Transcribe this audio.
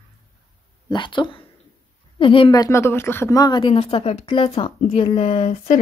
لاحظتوا هنا من بعد ما دورت الخدمة غادي نرتفع بثلاثة ديال.